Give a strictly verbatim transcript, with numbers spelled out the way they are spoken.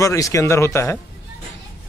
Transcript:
इसके अंदर होता है।